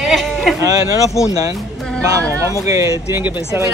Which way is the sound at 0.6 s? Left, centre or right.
Centre.